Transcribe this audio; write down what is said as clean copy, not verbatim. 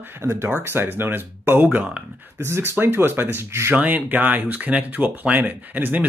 And the dark side is known as Bogon. This is explained to us by this giant guy who's connected to a planet, and his name is